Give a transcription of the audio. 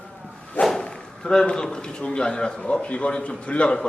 드라이버도 그렇게 좋은 게 아니라서 비거리 좀 덜 나갈 것.